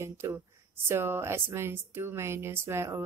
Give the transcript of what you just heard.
2. So x minus 2 minus y over